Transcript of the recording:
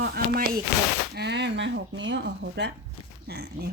เอามาอีก6มา6นิ้วเอา6ละ นี่